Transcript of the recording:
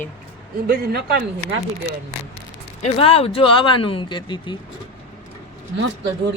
એ બધી નકામી છે, નાખી દેવાની છે. એ વાવ, જો આવવાનું હું કહેતી હતી. મસ્ત જોડી.